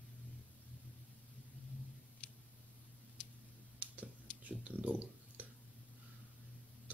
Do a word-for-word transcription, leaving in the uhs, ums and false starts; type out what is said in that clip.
Так, что там долго.